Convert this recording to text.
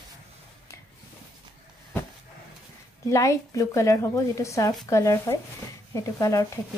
Light blue colour হ'ব, যিটো surf colour হয়, সেইটো কালাৰ থাকিব।